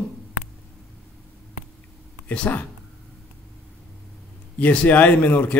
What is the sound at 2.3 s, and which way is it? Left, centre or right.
Speech, left.